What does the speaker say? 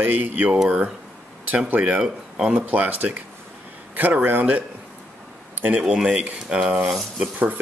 Lay your template out on the plastic, cut around it, and it will make the perfect.